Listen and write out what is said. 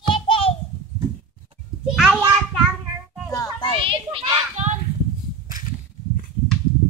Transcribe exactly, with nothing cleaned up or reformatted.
អាយ៉ាចាំណាំទេ។ ទៅ។